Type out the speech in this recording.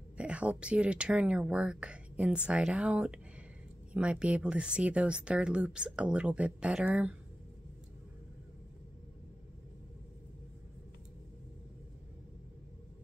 If it helps you to turn your work inside out, you might be able to see those third loops a little bit better.